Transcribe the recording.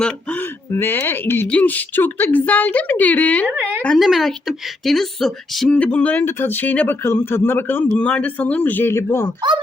Ve ilginç, çok da güzel değil mi Derin? Evet. Ben de merak ettim. Deniz Su, şimdi bunların da tadı şeyine bakalım, tadına bakalım. Bunlar da sanırım jelibon.